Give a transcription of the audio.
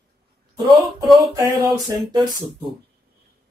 Pro pro chiral centre ಸುತ್ತು.